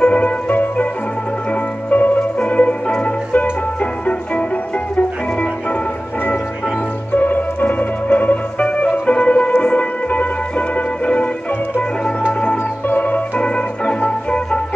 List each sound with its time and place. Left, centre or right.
0.0 s music: left
1.9 s music: left
7.2 s music: left
12.9 s organ: left
14.0 s music: left